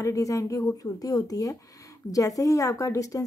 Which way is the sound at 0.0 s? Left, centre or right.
Left.